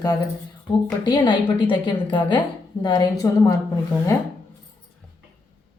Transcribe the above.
Ookkupatti and ஐப்பட்டி தைக்கிறதுக்காக இந்த 1/2 inch வந்து mark பண்ணிக்கோங்க.